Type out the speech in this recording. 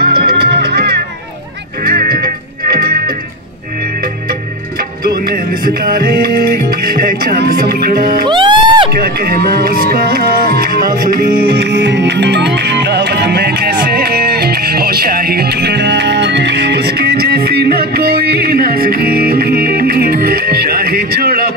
दो नैन सितारे है चांद सा मुखड़ा, क्या कहना उसका आफरीन। दावत में जैसे हो शाही टुकड़ा, उसके जैसी ना कोई नाज़नीन। शाही जोड़ा।